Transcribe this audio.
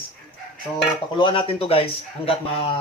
So pakuluan natin to guys hanggat